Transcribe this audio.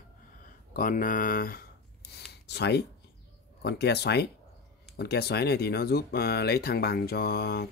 Con xoáy, con ke xoáy. Con ke xoáy này thì nó giúp lấy thăng bằng cho.